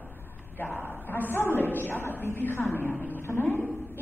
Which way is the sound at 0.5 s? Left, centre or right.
Left.